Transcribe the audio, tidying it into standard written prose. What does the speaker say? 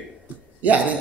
Yeah, I think.